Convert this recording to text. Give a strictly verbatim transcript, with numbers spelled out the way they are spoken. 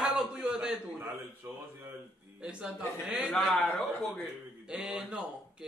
Lo tuyo de tuyo. Dale el social y... Exactamente. Claro, porque... Eh, no, que.